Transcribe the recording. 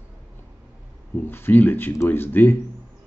Um fillet 2D.